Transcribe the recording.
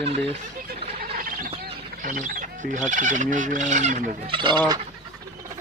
Base. One of the huts is a museum and there's a shop.